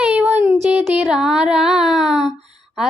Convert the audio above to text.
ఉంచితిరారా.